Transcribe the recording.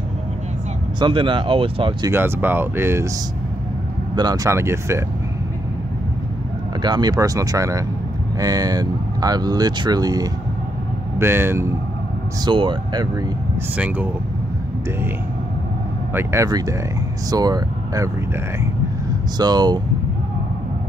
Something I always talk to you guys about is that I'm trying to get fit. I got me a personal trainer, and I've literally been sore every single day. Like every day, sore every day. So